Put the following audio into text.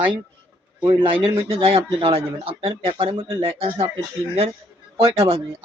ওই লাইনের মধ্যে যাই আপনি দাঁড়ায় যাবেন। আপনার পেপারের মধ্যে লেখা আছে আপনার ফিঙ্গার কয়টা বাজে।